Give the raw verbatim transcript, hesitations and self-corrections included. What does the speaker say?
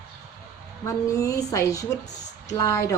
วันนี้ใส่ชุดลายดอก